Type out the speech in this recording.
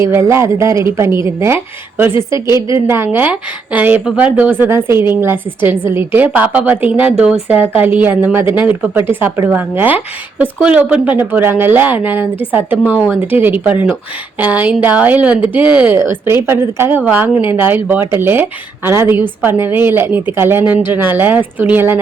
செய்வேன்ல, அதுதான் ரெடி பண்ணியிருந்தேன். ஒரு சிஸ்டர் கேட்டிருந்தாங்க, எப்போ பாரு தோசை தான் செய்வீங்களா சிஸ்டர்னு சொல்லிட்டு. பாப்பா பார்த்தீங்கன்னா தோசை, களி அந்த மாதிரினா விருப்பப்பட்டு சாப்பிடுவாங்க. இப்போ ஸ்கூல் ஓப்பன் பண்ண போகிறாங்கல்ல, அதனால் வந்துட்டு சத்து மாவு வந்துட்டு ரெடி பண்ணணும். இந்த ஆயில் வந்துட்டு ஸ்ப்ரே பண்ணுறதுக்காக வாங்கினேன் இந்த ஆயில் பாட்டிலு. ஆனால் அதை யூஸ் பண்ணவே இல்லை. நேற்று கல்யாணன்றனால துணியெல்லாம்.